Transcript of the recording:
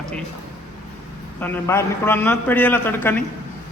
તને બહાર નીકળવાનું નથી પડી એલા તડકાની?